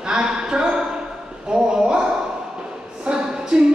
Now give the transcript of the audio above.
Actor or Sachin.